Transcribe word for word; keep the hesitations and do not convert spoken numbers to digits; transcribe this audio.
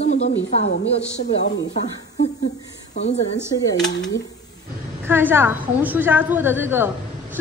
这么多米饭，我们又吃不了米饭，我们只能吃点鱼。看一下红叔家做的这个。